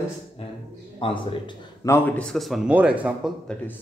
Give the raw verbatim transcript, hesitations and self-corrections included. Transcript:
And answer it. Now we discuss one more example, that is.